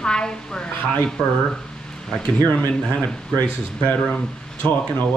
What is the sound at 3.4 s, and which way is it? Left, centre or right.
Speech, left.